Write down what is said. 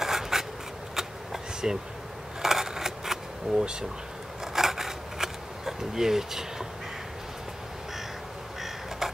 7, 8, 9.